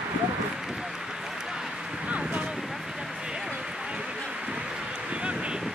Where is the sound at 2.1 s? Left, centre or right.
Right.